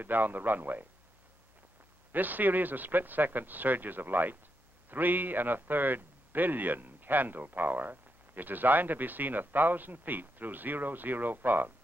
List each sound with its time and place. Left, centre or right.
0.0 s a man's voice: right
2.1 s a man's voice: right